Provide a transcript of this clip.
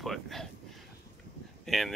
Put. And